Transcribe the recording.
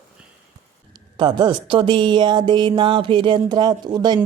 തതസ്ത്വദീയാദൈനാഭിരന്ധ്രാത്.